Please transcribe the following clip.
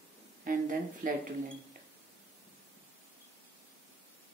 And then flatulent.